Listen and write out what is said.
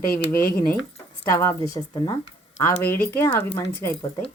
అంటే ఇవి వేగినాయి, stove off చేసేస్తున్నా. ఆ వేడికే అవి మంచిగా అయిపోతాయి.